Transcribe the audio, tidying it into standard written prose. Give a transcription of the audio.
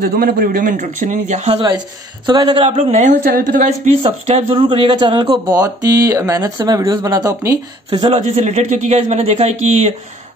दे दूं, मैंने पूरी वीडियो में इंट्रोडक्शन ही नहीं दिया। हाँ सो गाइस अगर आप लोग नए हो चैनल पे तो guys please subscribe जरूर करिएगा चैनल को। बहुत ही मेहनत से मैं वीडियोस बनाता हूँ अपनी फिजियोलॉजी से रिलेटेड, क्योंकि गाइस मैंने देखा है कि